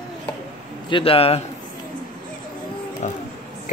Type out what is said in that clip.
Judah. Oh.